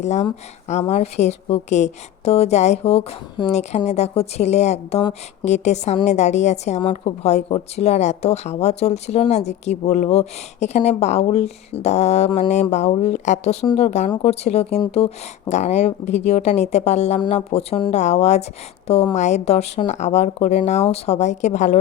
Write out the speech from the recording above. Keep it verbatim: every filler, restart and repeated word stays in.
দিলাম আমার ফেসবুকে। তো যাই হোক, এখানে দেখো ছেলে একদম গেটের সামনে দাঁড়িয়ে আছে, আমার খুব ভয় করছিল। আর এত হাওয়া চলছিল না যে কি বলবো। এখানে বাউল দা মানে বাউল এত সুন্দর গান করছিল, কিন্তু গানের ভিডিওটা নিতে পারলাম না, প্রচণ্ড আওয়াজ। তো মায়ের দর্শন আবার করে নাও, সবাইকে ভালো।